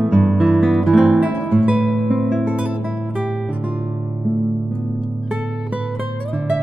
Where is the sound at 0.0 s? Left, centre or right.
Centre.